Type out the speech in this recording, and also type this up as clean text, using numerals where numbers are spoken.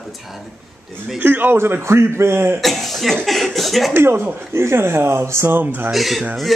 Of talent that make. He always in a creep in. Yeah. He always, you gotta have some type of talent.